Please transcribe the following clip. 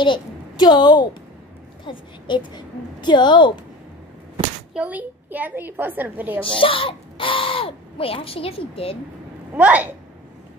It dope. Because it's dope. He hasn't even posted a video, man. Shut up! Wait, actually, yes, he did. What?